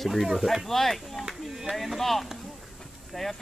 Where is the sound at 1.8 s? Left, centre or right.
Centre.